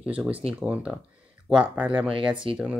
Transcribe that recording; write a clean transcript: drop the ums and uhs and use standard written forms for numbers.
Chiuso questo incontro. Qua parliamo, ragazzi, di torneo.